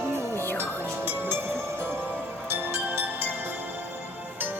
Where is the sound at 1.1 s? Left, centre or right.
Right.